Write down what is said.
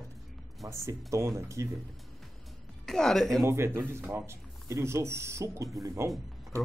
Uma acetona aqui, velho. Cara, Removedor de esmalte. Ele usou o suco do limão?